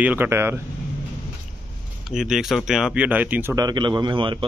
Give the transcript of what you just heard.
Real का tyre ये देख सकते हैं आप, ये 250-300 टायर के लगभग में हमारे पास।